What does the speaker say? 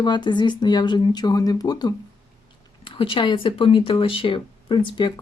Звісно, я вже нічого не буду. Хоча я це помітила ще, в принципі, як